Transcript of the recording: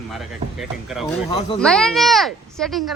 મારે કંઈક સેટિંગ કરાવવું હોય તો. મયુર, સેટિંગ.